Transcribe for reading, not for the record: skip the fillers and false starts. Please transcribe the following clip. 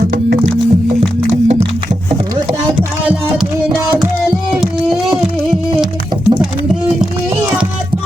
కోతకాల దినములివి తండ్రి నీ ఆత్మ.